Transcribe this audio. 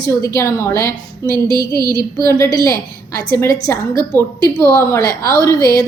ചോദിക്കണം, മോളെ നിന്റെ ഈ ഇരിപ്പ് കണ്ടിട്ടില്ലേ, അച്ഛമ്മയുടെ ചങ്ക് പൊട്ടിപ്പോവാ മോളെ. ആ ഒരു വേദന.